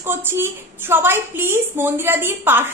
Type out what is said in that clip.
করছি সবাই প্লিজ মন্দিরাদির পাশে।